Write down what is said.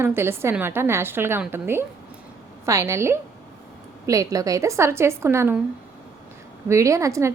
మనకు తెలుస్తాయి అనమాట, న్యాచురల్గా ఉంటుంది. ఫైనల్లీ ప్లేట్లోకి అయితే సర్వ్ చేసుకున్నాను. వీడియో నచ్చినట్టు.